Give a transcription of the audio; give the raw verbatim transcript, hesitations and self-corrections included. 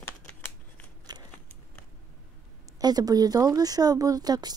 Это будет долго, что я буду так.